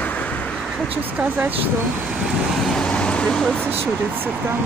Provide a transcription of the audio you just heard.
Хочу сказать, что приходится щуриться, потому